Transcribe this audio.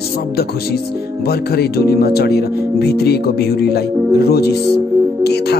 शब्द खोसिस, भर्खरै डोलीमा चढेर भित्रिएको बेहुलीलाई रोजिस। के थाहा।